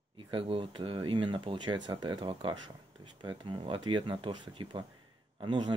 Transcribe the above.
И как бы вот именно получается от этого каша. То есть поэтому ответ на то, что типа, а нужно